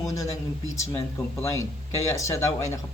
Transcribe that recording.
Ng impeachment complaint. Kaya siya daw ay.